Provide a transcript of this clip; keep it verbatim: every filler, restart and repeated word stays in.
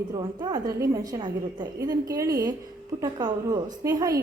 ಅಂತ ಅದರಲ್ಲಿ ಮೆನ್ಷನ್ ಆಗಿರುತ್ತೆ. ಇದನ್ನು ಕೇಳಿ ಪುಟ್ಟಕ್ಕ ಅವರು, ಸ್ನೇಹ.